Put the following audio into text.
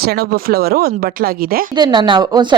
ಸೆಣಬು ಫ್ಲವರು ಒಂದು ಬಟ್ಲಾಗಿದೆ. ಇದನ್ನು ನಾವು ಒಂದು.